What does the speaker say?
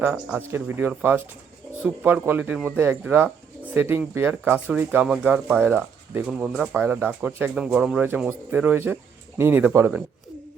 আজকের ভিডিওর first super কোয়ালিটির মধ্যে একটা সেটিং পেয়ার কাসুরি কামাগার পায়রা। দেখুন বন্ধুরা, পায়রা ডাক করছে, একদম গরম রয়েছে, মস্তে রয়েছে, নিয়ে নিতে পারবেন।